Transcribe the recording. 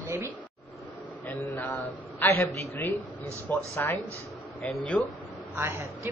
Maybe. And I have degree in sports science. And you? I have.